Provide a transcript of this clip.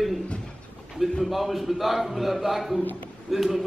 מיט ממש בדקה מן הדקה.